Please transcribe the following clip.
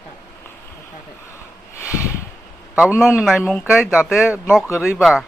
Tabuk nokni naimung khe jate nok kwrwi ba.